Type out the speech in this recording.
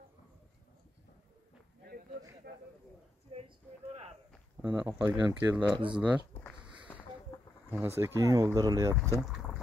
Mana oq akam keldi azizlar. Mana sekin o'ldirilyapti.